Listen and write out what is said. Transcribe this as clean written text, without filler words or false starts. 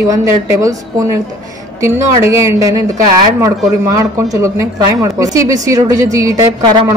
1-2 table spoon ತಿನ್ನೋ ಅಡುಗೆ ಎಣ್ಣೆನ ಇದಕ್ಕೆ ಆ್ಯಡ್ ಮಾಡ್ಕೊರಿ. ಮಾಡ್ಕೊಂಡು ಚಲೋತ್ನಾಗ ಫ್ರೈ ಮಾಡ್ಕೊರಿ. ಬಿಸಿ ಬಿಸಿ ರೊಟ್ಟಿ ಜೊತೆ ಈ ಟೈಪ್ ಖಾರ.